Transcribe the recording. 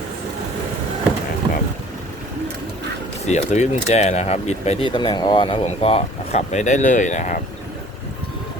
นะครับ เสียบสวิตช์กุญแจนะครับ บิดไปที่ตำแหน่ง on นะผมก็ขับไปได้เลยนะครับ